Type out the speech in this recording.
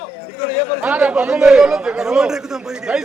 ఇక్కడ ఏ పరిస్థితి ఏర్పడుతుంది?